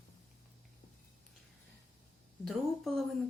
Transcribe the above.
Другу половину.